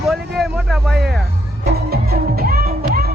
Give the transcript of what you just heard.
બોલી ગઈ મોટા ભાઈએ.